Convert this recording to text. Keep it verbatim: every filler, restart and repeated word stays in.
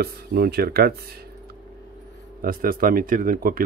Nu încercați. Astea sunt amintiri din copilărie.